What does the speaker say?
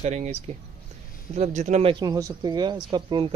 करेंगे इसके, मतलब जितना मैक्सिमम हो सकेगा इसका प्रून।